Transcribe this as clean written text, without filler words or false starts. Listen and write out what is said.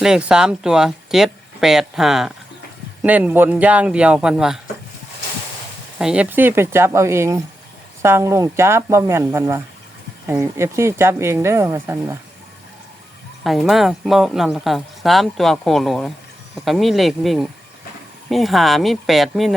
เลขสามตัว 785 เน้นบนอย่างเดียวเพิ่นว่า ให้เอฟซีไปจับเอาเอง ช่างลุงจับบ่แม่นเพิ่นว่า ให้เอฟซีจับเองเด้อว่าซั่นว่า ให้มาบ่นั่นล่ะค่ะ สามตัวโคโลเลย แล้วก็มีเลขวิ่ง มี 5 มี 8 มี